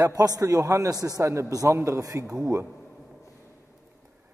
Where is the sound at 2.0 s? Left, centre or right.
Right.